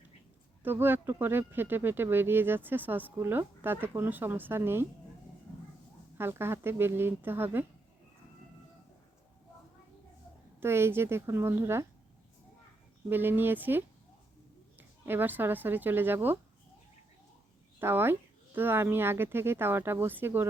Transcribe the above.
তবু একটু করে ফেটে ফেটে বেরিয়ে যাচ্ছে সসগুলো, তাতে কোনো সমস্যা নেই, হালকা হাতে বেলে নিতে হবে। তো এই যে দেখুন বন্ধুরা, বেলে নিয়েছি। এবার সরাসরি চলে যাব তাওয়ায়। তো আমি আগে থেকেই তাওয়াটা বসিয়ে গরম।